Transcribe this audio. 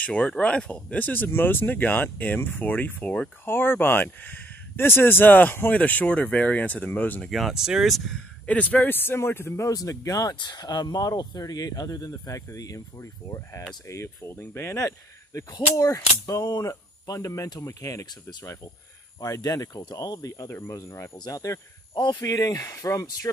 Short rifle. This is a Mosin Nagant M44 carbine. This is one of the shorter variants of the Mosin Nagant series. It is very similar to the Mosin Nagant Model 38, other than the fact that the M44 has a folding bayonet. The core bone fundamental mechanics of this rifle are identical to all of the other Mosin rifles out there, all feeding from strip.